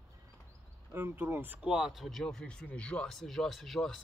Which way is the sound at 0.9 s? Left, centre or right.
Right.